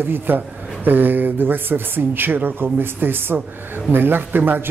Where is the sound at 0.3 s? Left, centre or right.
Right.